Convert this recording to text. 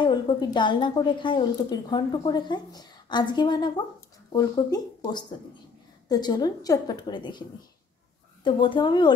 ওলকপির ডালনা করে খায়, ওলকপির ঘন্ট করে খায়। আজকে বানাবো ওলকপি পোস্ত দিয়ে। তো চলুন চটপট করে দেখে নিই। তো প্রথমে আমি